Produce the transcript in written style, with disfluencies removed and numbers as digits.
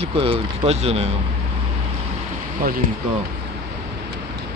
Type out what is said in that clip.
거예요. 이렇게 빠지잖아요. 빠지니까.